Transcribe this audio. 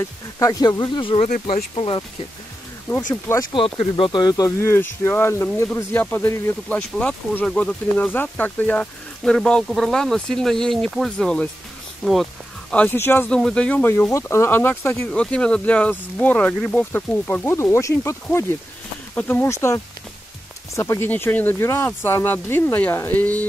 Как я выгляжу в этой плащ-палатке. Ну, в общем, плащ-палатка, ребята, это вещь, реально. Мне друзья подарили эту плащ-палатку уже года 3 назад. Как-то я на рыбалку брала, но сильно ей не пользовалась. Вот. А сейчас думаю, да ё-моё, вот она, кстати, вот именно для сбора грибов в такую погоду очень подходит. Потому что в сапоги ничего не набирается, она длинная и